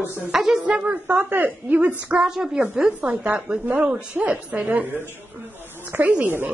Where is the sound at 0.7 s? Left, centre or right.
Right.